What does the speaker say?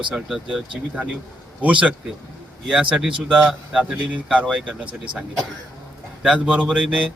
कोसळतं, जीवितहानी होऊ शकते, यासाठी सुद्धा तातडीने कारवाई करण्यासाठी सांगितले. त्याचबरोबरीने.